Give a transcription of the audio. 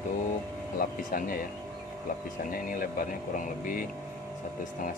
Untuk lapisannya ya, lapisannya ini lebarnya kurang lebih 1,5